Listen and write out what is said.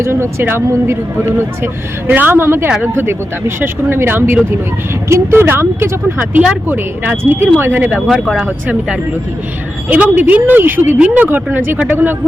হচ্ছে, রাম মন্দির উদ্বোধন হচ্ছে। রাম আমাদের আরাধ্য দেবতা, বিশ্বাস করুন আমি রাম বিরোধী নই, কিন্তু রামকে যখন হাতিয়ার করে রাজনীতির ময়দানে ব্যবহার করা হচ্ছে আমি তার বিরোধী। এবং বিভিন্ন ইস্যু, বিভিন্ন ঘটনা, যে ঘটনাগুলো